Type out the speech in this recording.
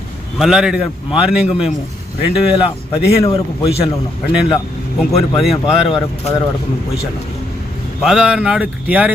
మల్లారెడ్డి గారు మార్నింగ్ మేము 2015 వరకు పొజిషన్లో ఉన్నాం. 12 కొనుక్కొని 15 16 వరకు మేము పొజిషన్లో. 16 నాడు టీఆర్ఎస్.